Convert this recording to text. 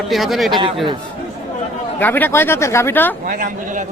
হাজারে এটা বিক্রি হয়েছে। গাভিটা কয় দাঁতের গাভিটা?